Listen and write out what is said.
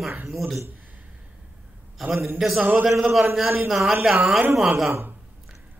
മഹ്മൂദ്. അപ്പൊ നിന്റെ സഹോദരൻ എന്ന് പറഞ്ഞാൽ ഈ നാലിൽ ആരുമാകാം.